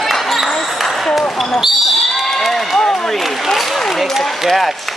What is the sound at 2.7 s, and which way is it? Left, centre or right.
Speech, centre.